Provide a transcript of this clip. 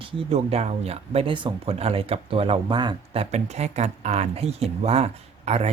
ที่ดวงดาวเนี่ยไม่ได้ส่งผลอะไรกับตัวเรามาก แต่เป็นแค่การอ่านให้เห็นว่าอะไร